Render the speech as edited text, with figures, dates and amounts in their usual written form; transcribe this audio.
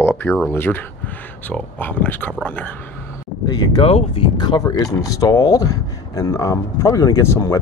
Up here or a lizard. So I'll have a nice cover on there. There you go. The cover is installed, and I'm probably going to get some